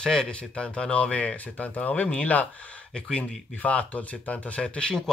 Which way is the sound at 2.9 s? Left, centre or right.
Left.